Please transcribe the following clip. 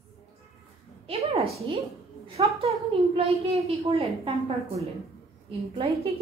এবার আসি, সব তো এখন এমপ্লয়িকে কি করলেন, প্যাম্পার করলেন, এমপ্লয়িকে।